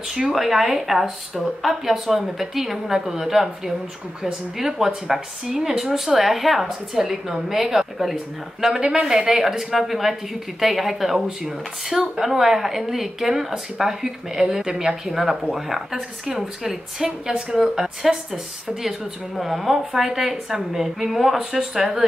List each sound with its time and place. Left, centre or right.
0.3 s speech: centre
11.4 s speech: centre
12.2 s speech: centre